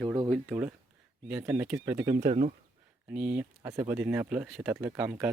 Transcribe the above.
जेवढं होईल तेवढं देण्याचा नक्कीच प्रयत्न करू मित्रांनो. आणि अशा पद्धतीने आपलं शेतातलं कामकाज.